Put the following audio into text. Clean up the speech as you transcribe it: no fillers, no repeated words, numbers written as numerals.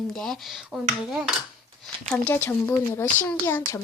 오늘은 감자 전분으로 신기한